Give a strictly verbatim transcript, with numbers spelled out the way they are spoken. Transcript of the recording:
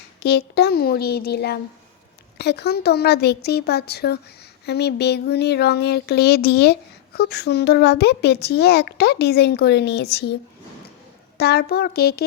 কেকটা মুড়িয়ে দিলাম। এখন তোমরা দেখতেই পাচ্ছ আমি বেগুনি রঙের ক্লে দিয়ে খুব সুন্দরভাবে পেঁচিয়ে একটা ডিজাইন করে নিয়েছি। তারপর কেকে।